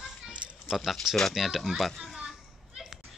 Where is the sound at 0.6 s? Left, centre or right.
Centre.